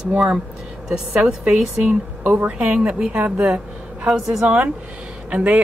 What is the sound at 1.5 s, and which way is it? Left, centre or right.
Speech, centre.